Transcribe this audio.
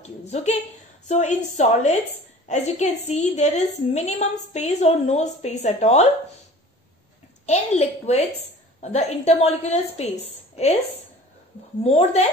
Okay, so in solids, as you can see, there is minimum space or no space at all. In liquids, the intermolecular space is more than